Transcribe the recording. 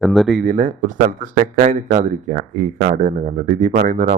എന്ന രീതിയിൽ ഒരു സ്ഥലത്ത് സ്റ്റക്കായി നിൽക്കാതിരിക്കുക. ഈ കാർഡ് തന്നെ കണ്ടിട്ട് ഇത് ഈ പറയുന്ന ഒരു.